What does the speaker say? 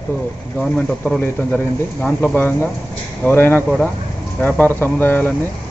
Government ఉత్తర్వులు వేయటం జరిగింది. దాంట్లో భాగంగా ఎవరైనా కూడా వ్యాపార సముదాయాలన్నీ